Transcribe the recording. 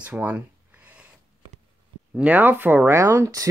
One. Now for round 2.